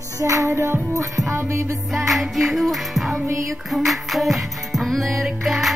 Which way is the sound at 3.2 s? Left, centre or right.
Right.